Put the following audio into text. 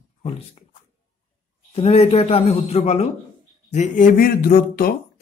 Whole square. তেনেহ'লে এইটো এটা আমি সূত্ৰ পালোঁ যে এ বিৰ দূৰত্ব।